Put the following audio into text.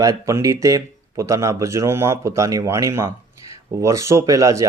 પંડિતે પોતાના ભજનોમાં, પોતાની વાણીમાં વર્ષો પહેલાં જે